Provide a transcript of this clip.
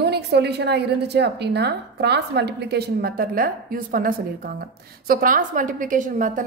Unique சொல்யூஷனாக இருந்துச்சு அப்படின்னா கிராஸ் மல்டிப்ளிகேஷன் மெத்தடில் யூஸ் பண்ண சொல்லியிருக்காங்க. So cross multiplication method.